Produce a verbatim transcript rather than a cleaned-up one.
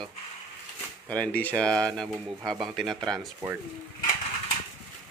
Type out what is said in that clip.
Para hindi siya namumove habang tinatransport.